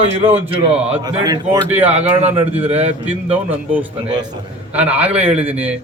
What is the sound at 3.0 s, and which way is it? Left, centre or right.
A man's voice, centre.